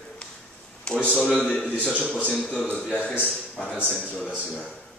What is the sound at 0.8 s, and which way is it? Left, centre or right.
A man's voice, centre.